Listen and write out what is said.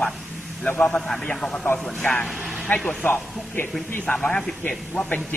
หวัด แล้วก็ประสานไปยังกกตส่วนกลาง ให้ตรวจสอบทุกเขตพื้นที่ 350 เขตว่าเป็นจริง